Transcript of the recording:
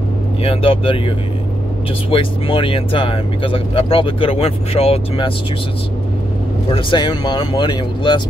You end up that you just waste money and time, because I probably could have went from Charlotte to Massachusetts for the same amount of money and with less.